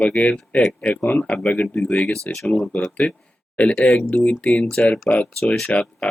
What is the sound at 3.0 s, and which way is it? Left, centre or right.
Speech, left.